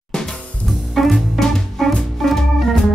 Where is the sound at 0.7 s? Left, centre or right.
Centre.